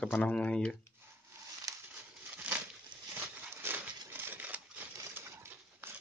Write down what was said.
बना हुआ है ये।